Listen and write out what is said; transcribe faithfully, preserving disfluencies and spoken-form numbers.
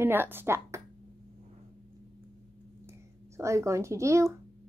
And now it's stuck. So all you're going to do